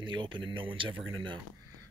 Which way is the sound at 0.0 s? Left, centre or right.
Centre.